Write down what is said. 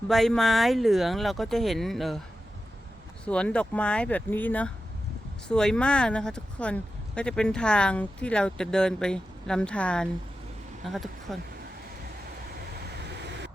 ใบไม้เหลืองเราก็จะเห็น สวนดอกไม้แบบนี้เนาะ สวยมากนะคะ ทุกคนก็จะเป็นทางที่เราจะเดินไปลำธาร นะคะ ทุกคน